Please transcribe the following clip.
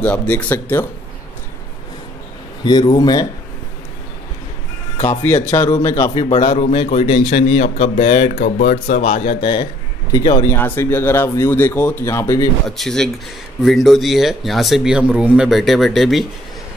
आप देख सकते हो ये रूम है, काफ़ी अच्छा रूम है, काफ़ी बड़ा रूम है, कोई टेंशन नहीं, आपका बेड कबर्ड सब आ जाता है, ठीक है। और यहाँ से भी अगर आप व्यू देखो तो यहाँ पे भी अच्छी से विंडो दी है, यहाँ से भी हम रूम में बैठे बैठे भी।